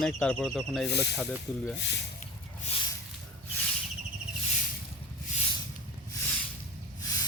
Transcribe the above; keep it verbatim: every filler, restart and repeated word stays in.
অনেক, তারপরে তখন এগুলো ছাদে তুলবে।